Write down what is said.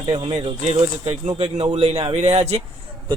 અમે રોજે રોજ કંઈકનું કંઈક નવું લઈને આવી રહ્યા છીએ. તો.